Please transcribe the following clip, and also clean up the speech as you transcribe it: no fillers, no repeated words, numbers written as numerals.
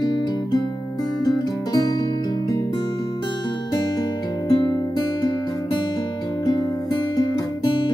(no speech)